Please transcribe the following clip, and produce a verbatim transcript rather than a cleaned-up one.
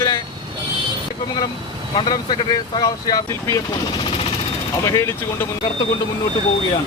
കയ്പമംഗലം മണ്ഡലം സെക്രട്ടറി സഖാവ് ശ്രീ ശില്പിയെ പോലും അവഹേളിച്ചുകൊണ്ട് മുൻകർത്തുകൊണ്ട് മുന്നോട്ട് പോവുകയാണ്.